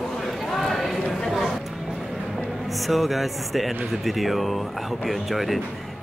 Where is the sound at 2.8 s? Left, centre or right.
Centre.